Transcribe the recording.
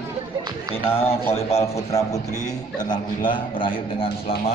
Final volleyball putra putri dan alhamdulillah berakhir dengan selamat.